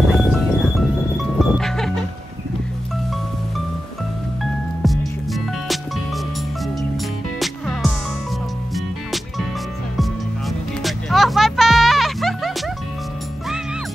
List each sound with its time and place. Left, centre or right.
0.1 s music: centre
4.4 s music: centre
7.3 s music: centre
10.8 s music: centre